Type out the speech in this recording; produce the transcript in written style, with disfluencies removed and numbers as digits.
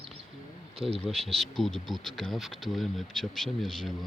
To jest właśnie spód butka, w którym rybcia przemierzyła.